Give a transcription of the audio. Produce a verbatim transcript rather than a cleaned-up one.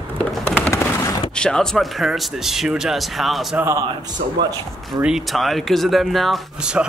Shout out to my parents, this huge ass house. Oh, I have so much free time because of them now. So.